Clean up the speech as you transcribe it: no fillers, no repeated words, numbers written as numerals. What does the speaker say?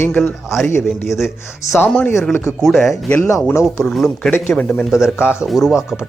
நீங்கள் அறிய வேண்டியது, சாமானியர்களுக்கு கூட எல்லா உணவுப் பொருட்களும் கிடைக்க வேண்டும் என்பதற்காக உருவாக்கப்பட்ட.